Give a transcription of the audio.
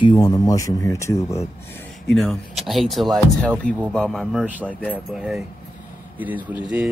You on the mushroom here too, but you know, I hate to like tell people about my merch like that, but hey, it is what it is.